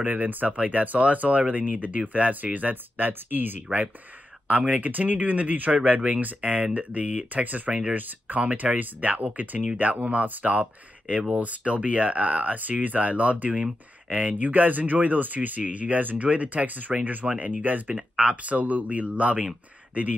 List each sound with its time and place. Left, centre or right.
0.3 s speech: right
4.5 s speech: right